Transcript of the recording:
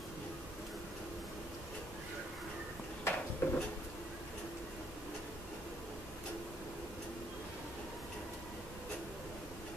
(no speech)